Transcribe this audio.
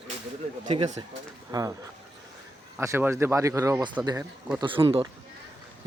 ঠিক আছে। হ্যাঁ, আশেপাশ দিয়ে বাড়ি ঘরের অবস্থা দেখেন কত সুন্দর।